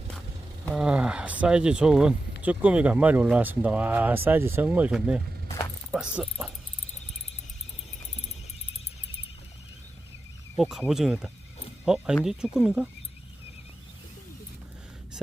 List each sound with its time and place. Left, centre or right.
0.6 s speech: centre
10.6 s speech: centre